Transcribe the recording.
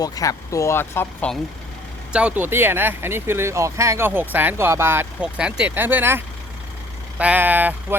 Cab ตัวท็อปของ เจ้าตัวเตี้ยนะ อันนี้คือออกห้างก็ 600,000 กว่าบาท 670,000นะเพื่อนนะ แต่วัน